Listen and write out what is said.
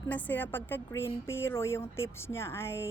Na sila pagka-green, pero yung tips niya ay